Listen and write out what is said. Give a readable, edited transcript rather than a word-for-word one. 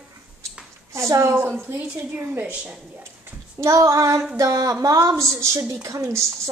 Have you completed your mission yet? No, the mobs should be coming.